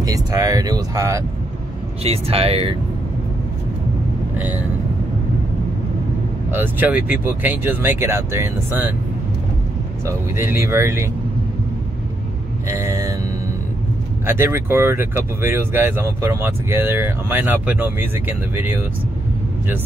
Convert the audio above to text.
He's tired. It was hot. She's tired. And us chubby people can't just make it out there in the sun. So we did leave early. And I did record a couple videos, guys. I'm gonna put them all together. I might not put no music in the videos. Just